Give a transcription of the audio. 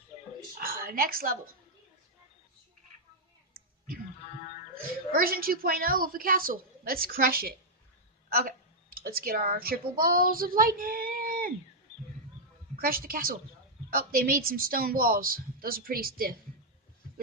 Next level. Version 2.0 of the castle. Let's crush it. Okay, let's get our triple balls of lightning. Crush the castle. Oh, they made some stone walls. Those are pretty stiff.